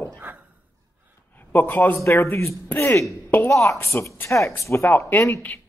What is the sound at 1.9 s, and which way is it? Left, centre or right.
Speech, left.